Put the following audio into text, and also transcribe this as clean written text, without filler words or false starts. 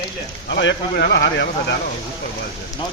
હાલો, એક મિનિટ, હાલો, હારી, હાલો દાદા, હાલો, ઉપર માલ છે.